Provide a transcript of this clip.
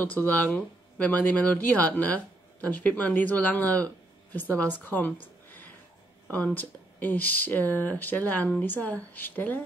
Sozusagen, wenn man die Melodie hat, ne? Dann spielt man die so lange, bis da was kommt. Und ich stelle an dieser Stelle.